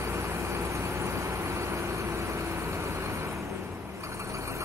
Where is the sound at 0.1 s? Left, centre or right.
Right.